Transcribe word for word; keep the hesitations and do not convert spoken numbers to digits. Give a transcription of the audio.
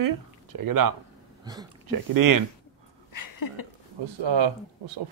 Check it out. Check it in. What's uh what's so